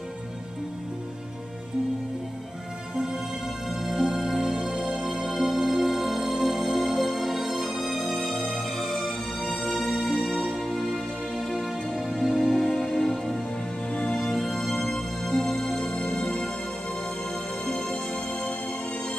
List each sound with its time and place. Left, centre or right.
3.8 s music: centre
12.5 s music: centre
17.8 s music: left